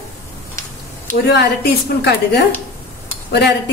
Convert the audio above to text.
ഒരു അര ടീസ്പൂൺ കടുക്, ഒരു അര